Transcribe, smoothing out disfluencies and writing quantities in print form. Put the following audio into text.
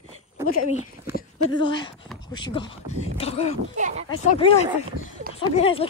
Look at me. Look at the light. Oh, shoot, go. Go, go. I saw green lights. I saw green lights. Look.